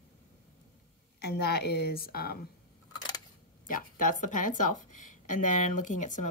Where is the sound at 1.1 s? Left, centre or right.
Left.